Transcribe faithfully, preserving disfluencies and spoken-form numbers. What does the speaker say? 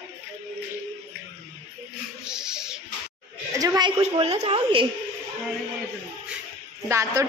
अच्छा भाई, कुछ बोलना चाहोगे? दांत तो।